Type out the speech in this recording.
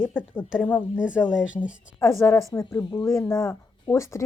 Єгипет отримав незалежність. А зараз ми прибули на острів.